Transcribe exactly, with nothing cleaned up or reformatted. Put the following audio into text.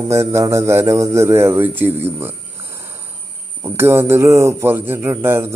എന്നാണ് ധനമന്ത്രി അറിയിച്ചിരിക്കുന്നത്. മുഖ്യമന്ത്രി പറഞ്ഞിട്ടുണ്ടായിരുന്നു.